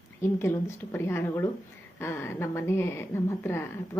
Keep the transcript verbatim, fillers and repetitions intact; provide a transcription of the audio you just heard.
ಇನ್ನು ಕೆಲವೊಂದಿಷ್ಟು ಪರಿಹಾರಗಳು ನಮ್ಮನೆ ನಮ್ಮ ಹತ್ರ ಅಥವಾ.